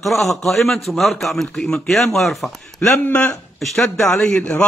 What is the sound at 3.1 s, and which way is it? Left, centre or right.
Speech, left.